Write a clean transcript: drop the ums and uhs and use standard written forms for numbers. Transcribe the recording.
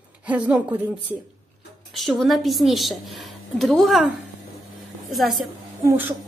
Знов корінці, що вона пізніше. Друга, зараз я мушу.